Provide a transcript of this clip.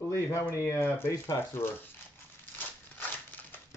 Believe how many base packs there were.